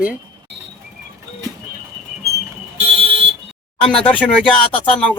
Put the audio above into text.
आमना दर्शन हो गया, आता चालना.